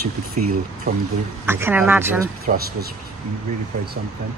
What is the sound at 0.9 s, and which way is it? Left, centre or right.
Speech, right.